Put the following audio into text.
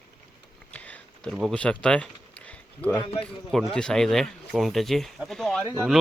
तर बघू शकताय कोणती साईज आहे कोणत्याची. ब्लू.